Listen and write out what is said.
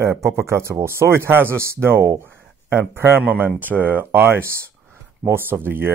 Popocatépetl. So it has a snow and permanent ice most of the year.